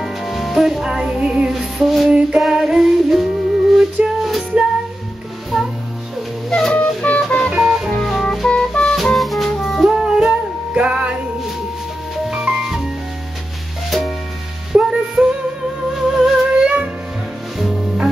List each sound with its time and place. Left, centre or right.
0.0 s music: centre
1.5 s music: centre
6.5 s music: left
8.0 s music: centre
8.5 s music: centre
8.9 s music: centre
9.8 s music: centre
12.3 s music: centre
13.8 s music: centre
14.7 s music: centre